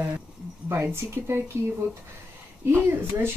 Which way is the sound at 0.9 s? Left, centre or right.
Right.